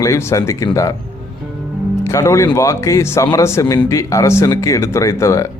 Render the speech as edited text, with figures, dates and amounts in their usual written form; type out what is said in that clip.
சந்திக்கின்றார். கடவுளின் வாக்கை சமரசமின்றி அரசனுக்கு எடுத்துரைத்தவர்.